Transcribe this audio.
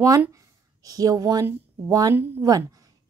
1, here 1, 1, 1.